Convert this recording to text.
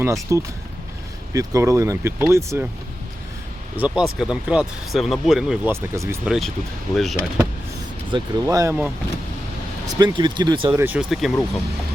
У нас тут під ковролином, під полицею. Запаска, домкрат, все в наборі. Ну і власника, звісно, речі тут лежать. Закриваємо. Спинки відкидаються, до речі, ось таким рухом.